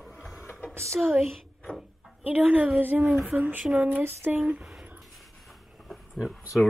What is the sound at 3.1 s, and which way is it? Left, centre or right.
Speech, centre.